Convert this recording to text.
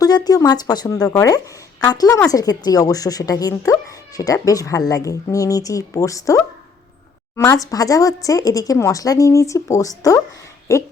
জাতীয় মাছ পছন্দ করে, কাতলা মাছের ক্ষেত্রেই অবশ্য সেটা কিন্তু বেশ ভাল লাগে। নিয়ে নিয়েছি পোস্ত, মাছ ভাজা হচ্ছে, এদিকে মশলা নিয়ে নিয়েছি পোস্ত।